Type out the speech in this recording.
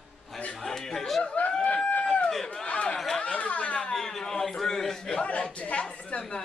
I had my application. I did. I had everything I needed. What a testimony.